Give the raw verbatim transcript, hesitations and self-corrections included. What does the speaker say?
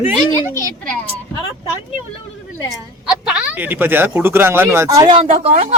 எதுக்கு ஏத்துற? தண்ணி உள்ள விழுகுதுல்ல. எட்டி பாத்தி யாராவது குடுக்குறாங்களான்னு வாச்சு. அது அந்த குரங்கு.